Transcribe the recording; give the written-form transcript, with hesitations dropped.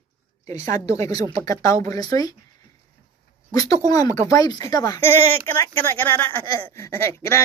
Interesado kay ko sa pagkatao, Burlasoy. Gusto ko nga magka-vibes kita ba? Kana, kana, kana, kana. Kana.